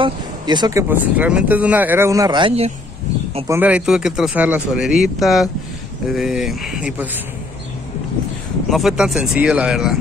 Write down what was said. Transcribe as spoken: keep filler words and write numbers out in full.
Y eso que pues realmente es una, era una Ranger. Como pueden ver, ahí tuve que trozar las soleritas. Eh, y pues no fue tan sencillo, la verdad.